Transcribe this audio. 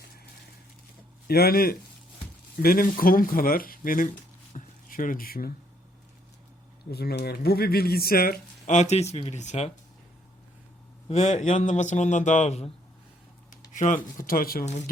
Yani benim kolum kadar, benim şöyle düşünün. Uzun olarak. Bu bir bilgisayar. ATX bir bilgisayar. Ve yanlamasını ondan daha uzun. Şu an kutu açılımı.